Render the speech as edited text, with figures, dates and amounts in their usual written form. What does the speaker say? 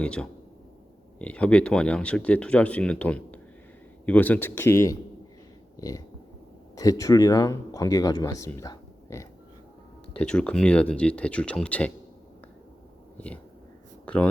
협의의 통화량, 실제 투자할 수 있는 돈. 이것은 특히 대출이랑 관계가 아주 많습니다. 대출 금리라든지 대출 정책, 그런.